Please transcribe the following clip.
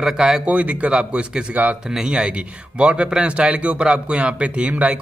रखा है, कोई दिक्कत आपको इसके साथ नहीं आएगी। Wallpaper and style के ऊपर आपको यहाँ पे थीम।